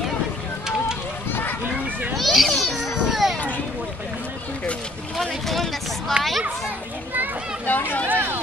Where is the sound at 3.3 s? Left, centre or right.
Left.